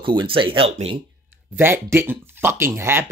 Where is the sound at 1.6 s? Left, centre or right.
Centre.